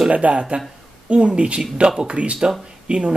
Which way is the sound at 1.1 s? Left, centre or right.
Right.